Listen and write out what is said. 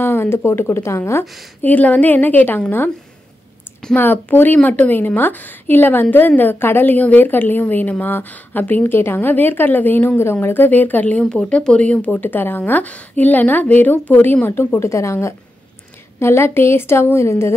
வந்து போட்டு கொடுத்தாங்க. இதில் வந்து என்ன கேட்டாங்கன்னா, பொரி மட்டும் வேணுமா இல்லை வந்து இந்த கடலையும் வேர்க்கடலையும் வேணுமா அப்படின்னு கேட்டாங்க. வேர்க்கடலை வேணுங்கிறவங்களுக்கு வேர்க்கடலையும் போட்டு பொரியும் போட்டு தராங்க. இல்லைன்னா வெறும் பொரி மட்டும் போட்டு தராங்க. நல்லா டேஸ்ட்டாகவும் இருந்தது.